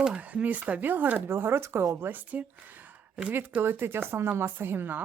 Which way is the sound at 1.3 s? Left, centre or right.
Right.